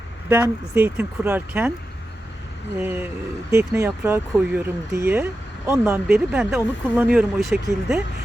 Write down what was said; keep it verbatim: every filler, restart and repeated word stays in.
Ben zeytin kurarken e, defne yaprağı koyuyorum diye. Ondan beri ben de onu kullanıyorum o şekilde.